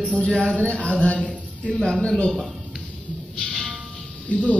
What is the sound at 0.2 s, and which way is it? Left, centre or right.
Speech, left.